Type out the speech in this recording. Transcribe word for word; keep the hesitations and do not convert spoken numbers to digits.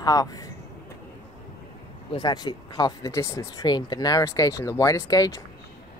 Half was actually half the distance between the narrowest gauge and the widest gauge.